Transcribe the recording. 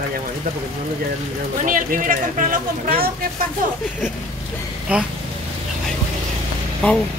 Bueno, y el que hubiera comprado lo comprado, ¿qué pasó? Ah, ay, vamos.